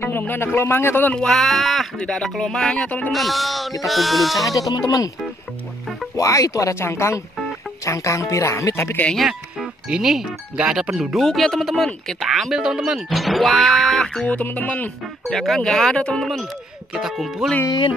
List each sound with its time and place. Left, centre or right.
0.4 s a man's voice: left
1.1 s speech: centre
2.0 s speech: centre
4.6 s speech: left
6.1 s speech: left
6.8 s speech: left
9.1 s speech: centre
11.1 s speech: centre
13.1 s speech: centre
14.2 s speech: left
15.2 s speech: centre
16.9 s speech: centre